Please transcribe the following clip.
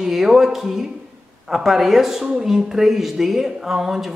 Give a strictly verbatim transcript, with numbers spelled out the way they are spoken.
Eu aqui apareço em três D, aonde